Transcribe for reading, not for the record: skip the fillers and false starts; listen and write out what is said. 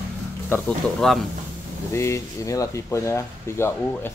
Tertutup ram. Jadi inilah tipenya 3U.